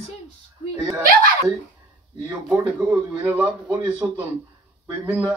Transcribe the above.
Iyo boardingka Oodweyne 230 bay midna.